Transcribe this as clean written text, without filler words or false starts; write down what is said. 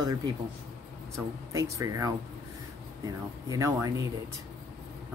Other people. So thanks for your help. You know I need it.